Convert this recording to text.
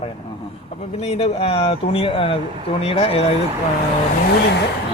അപ്പം പിന്നെ ഇതിന്റെ തുണിയുടെ, അതായത് നൂലിന്റെ.